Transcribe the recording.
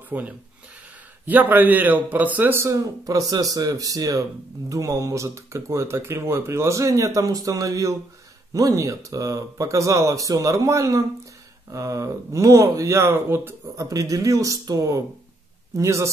Смартфоне. Я проверил процессы все, думал, может, какое-то кривое приложение там установил, но нет, показало все нормально, но я вот определил, что не за